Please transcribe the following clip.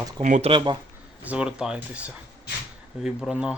Кому треба, звертайтеся. Віброна.